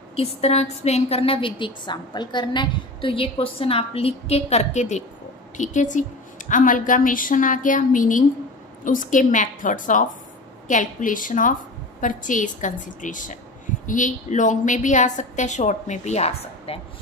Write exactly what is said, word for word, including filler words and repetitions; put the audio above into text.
किस तरह एक्सप्लेन करना है, विद एग्जाम्पल करना है। तो ये क्वेश्चन आप लिख के करके देखो, ठीक है जी। अमलगामेशन आ गया, मीनिंग, उसके methods of calculation of purchase consideration, ये लॉन्ग में भी आ सकता है, शॉर्ट में भी आ सकता है।